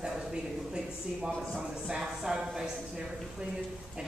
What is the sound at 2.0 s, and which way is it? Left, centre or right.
Speech, centre.